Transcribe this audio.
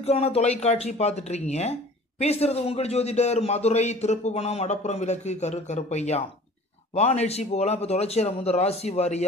தொலைக்காட்சி பார்த்துட்டு இருக்கீங்க. பேசுறது உங்கள் ஜோதிடர், மதுரை திருப்புவனம் மடப்புரம் விளக்கு கருப்பையா. வா நிகழ்ச்சி போகலாம். இப்போ தொடர்ச்சியாக நம்ம வந்து ராசி வாரியா.